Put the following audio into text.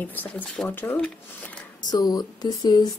Size bottle. So this is